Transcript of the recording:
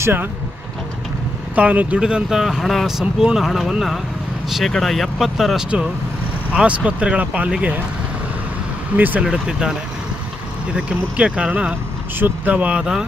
ತಾನು ದುಡಿದಂಥ ಹಣ, ಸಂಪೂರ್ಣ ಹಣವನ್ನು 70% ಆಸ್ಪತ್ರೆಗಳ ಪಾಲಿಗೆ ಮೀಸಲಿಡುತ್ತಿದ್ದಾನೆ. ಇದಕ್ಕೆ ಮುಖ್ಯ ಕಾರಣ ಶುದ್ಧವಾದ.